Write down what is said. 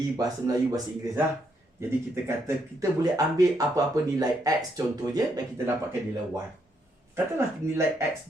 Bahasa Melayu, bahasa Inggeris lah. Jadi kita kata kita boleh ambil apa-apa nilai X contohnya dan kita dapatkan nilai Y. Katalah nilai X.